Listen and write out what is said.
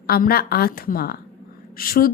আমরা আত্মা। শুদ্ধ।